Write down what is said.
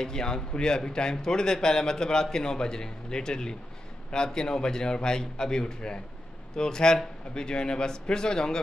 की आंख खुली अभी टाइम थोड़ी देर पहले, मतलब रात के 9 बज रहे हैं, लिटरली रात के 9 बज रहे हैं और भाई अभी उठ रहा है। तो खैर अभी जो है ना बस फिर सो जाऊँगा।